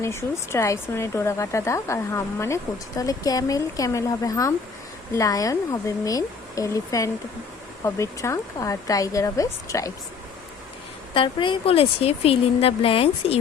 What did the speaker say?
শুঁড়, stripes মানে ডোরাকাটা দাগ, আর hump মানে কুঁচি। তাহলে ক্যামেল, ক্যামেল হবে হাম্প, লায়ন হবে মেন, এলিফ্যান্ট হবে ট্রাঙ্ক, আর টাইগার হবে স্ট্রাইপস। তারপরে বলেছি, fill in the blanks.